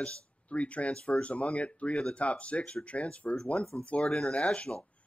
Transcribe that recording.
3 transfers among it. 3 of the top 6 are transfers. One from Florida International.